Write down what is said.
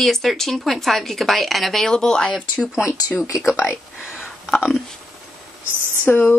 Is 13.5 gigabyte, and available I have 2.2 gigabyte. So